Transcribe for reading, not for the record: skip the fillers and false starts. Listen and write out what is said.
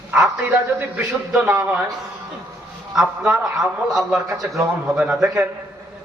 আকীদা যদি বিশুদ্ধ না হয়, আপনার আমল আল্লাহর কাছে গ্রহণ হবে না। দেখেন,